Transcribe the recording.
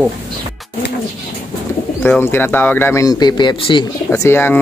Ito yung tinatawag namin PPFC. Kasi ang